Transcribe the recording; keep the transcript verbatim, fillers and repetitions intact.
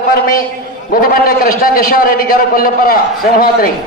పర్మి గుదిబండి కృష్ణ కిషోర్ రెడ్డి గారు, కొల్లిపర సింహాద్రి.